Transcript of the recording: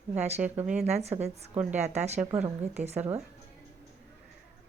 असे मी ना सगळेच कुंड्या आता अशा भरून घेते सर्व.